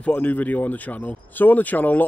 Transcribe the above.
Put a new video on the channel. So on the channel, a lot